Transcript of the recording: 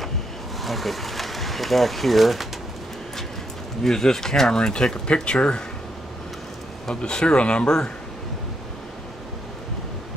I could go back here, use this camera and take a picture of the serial number.